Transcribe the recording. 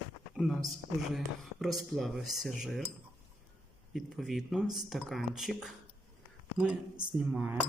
У нас вже розплавився жир. Відповідно, стаканчик ми знімаємо.